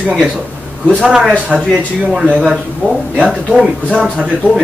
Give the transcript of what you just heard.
적용해서 그 사람의 사주에 적용을 해가지고 내한테 도움이, 그 사람 사주에 도움이.